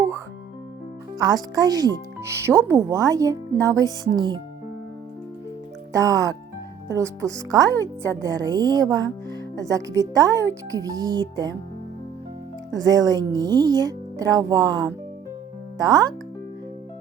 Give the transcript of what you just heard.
А скажіть, що буває навесні? Так, розпускаються дерева, заквітають квіти, зеленіє трава. Так?